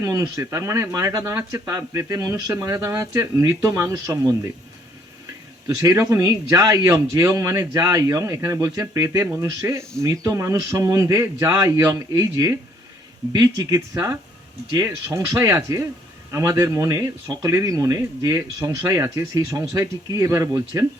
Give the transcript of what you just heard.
মনুষ্যে, তার মানে মানেটা দাঁড়াচ্ছে, তার প্রেতে মনুষ্যের মানে দাঁড়াচ্ছে মৃত মানুষ সম্বন্ধে। তো সেই রকমই যা ইয়ম, জেয়ং মানে যা ইয়ং, এখানে বলছেন প্রেতে মনুষ্যে মৃত মানুষ সম্বন্ধে যা ইয়ম, এই যে বিচিকিৎসা, যে সংশয় আছে আমাদের মনে, সকলেরই মনে যে সংশয় আছে, সেই সংশয়টি কি এবার বলছেন।